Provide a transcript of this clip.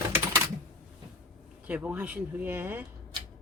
재봉하신 후에.